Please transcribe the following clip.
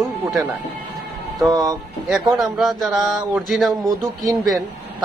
উঠে না। তো এখন আমরা যারা অরিজিনাল মধু কিনবেন।